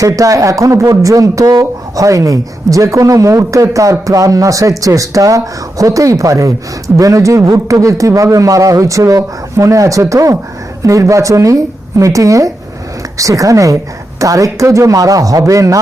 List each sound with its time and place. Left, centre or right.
0.0 s speech: right